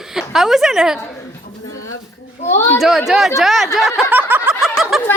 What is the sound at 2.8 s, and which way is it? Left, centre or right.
Speech, centre.